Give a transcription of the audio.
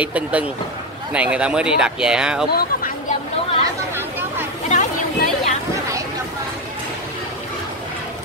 Tưng tưng này người ta mới đi đặt về ha Út. Mua có bằng giùm luôn hả? Cái đó nhiêu ký vậy?